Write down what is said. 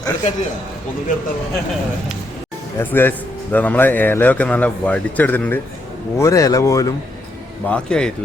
Yes guys, ഇതാ നമ്മളെ ഇലയൊക്കെ നല്ല വടിച്ചെടുത്തിട്ടുണ്ട്. ഒരു ഇല പോലും ബാക്കിയായിട്ടില്ല.